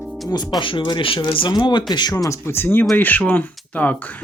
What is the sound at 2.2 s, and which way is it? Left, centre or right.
Speech, left.